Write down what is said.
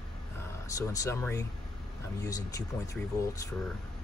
So in summary, I'm using 2.3 volts for